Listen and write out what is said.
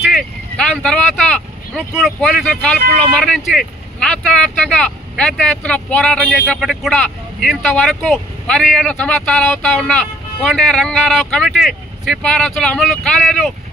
దాని తర్వాత ముగ్గురు పోలీసులు కాల్పుల్లో మరణించి రాష్ట్ర వ్యాప్తంగా పెద్ద ఎత్తున పోరాటం చేసినప్పటికీ కూడా ఇంతవరకు 15 సంవత్సరాలు అవుతా ఉన్న కొండే రంగారావు కమిటీ సిఫారసులు అమలు కాలేదు.